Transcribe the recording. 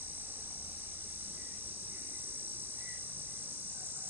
(no speech)